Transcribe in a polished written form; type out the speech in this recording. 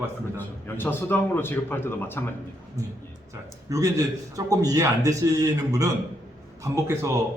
같습니다. 그렇죠. 연차 수당으로 지급할 때도 마찬가지입니다. 네. 자, 요게 이제 조금 이해 안 되시는 분은 반복해서.